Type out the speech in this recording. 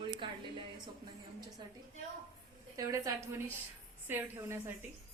काढलेल्या आहे स्वप्नाने आमच्यासाठी, तेवढ्याच आठवणी सेव्ह ठेवण्यासाठी.